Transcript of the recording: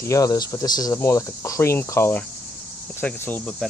The others, but this is more like a cream color. Looks like it's a little bit better.